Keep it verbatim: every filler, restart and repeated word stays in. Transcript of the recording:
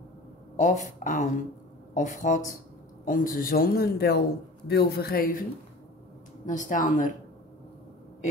Of aan of God onze zonden wel wil vergeven. Dan staan er.